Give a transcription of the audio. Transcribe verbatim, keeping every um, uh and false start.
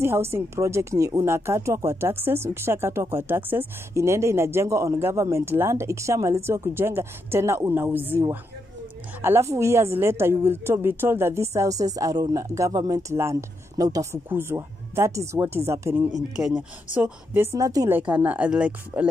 Housing project ni unakatwa kwa taxes. Ukishakatwa kwa taxes, inaenda inajengwa on government land. Ikishamalizwa kujenga tena unauziwa. Alafu years later you will to be told that these houses are on government land na utafukuzwa. That is what is happening in Kenya. So there's nothing like an, like, like.